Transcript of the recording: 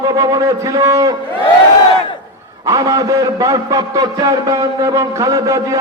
ভবনে ছিল। আমাদের ভারপ্রাপ্ত চেয়ারম্যান এবং খালেদা জিয়া।